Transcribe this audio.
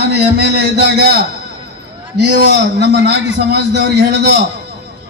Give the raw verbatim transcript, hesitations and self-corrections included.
ನಾನು M L A ಇದ್ದಾಗ ನೀವು ನಮ್ಮ ನಾಯಕ ಸಮಾಜದವ್ರಿಗೆ ಹೇಳೋದು.